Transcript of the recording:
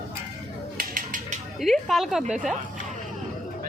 ఇది పాలకూర దోశ.